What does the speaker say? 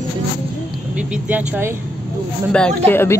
अभी पीते हैं चाय धूप में बैठ के। अभी।